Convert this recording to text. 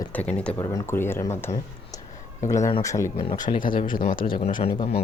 থেকে নিতে পারবেন কুরিয়ারের মাধ্যমে। এগুলো দ্বারা নকশা লিখবেন, নকশা লেখা যাবে শুধুমাত্র যে কোনো শনি বা।